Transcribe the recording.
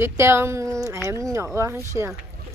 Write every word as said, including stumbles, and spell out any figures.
Tiếp theo em nhỏ quá hết xíu.